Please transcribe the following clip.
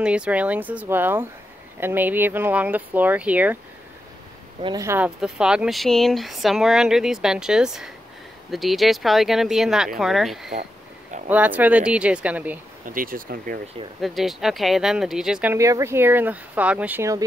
These railings as well, and maybe even along the floor here. We're going to have the fog machine somewhere under these benches. The DJ's probably going to be in that corner. Well, that's where the DJ's going to be. The DJ's going to be over here. Okay, then the DJ's going to be over here, and the fog machine will be